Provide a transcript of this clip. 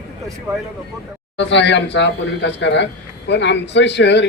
तशी व्हायला नको. आहे आमचा, आपण विकास करा, पण आमचं शहर.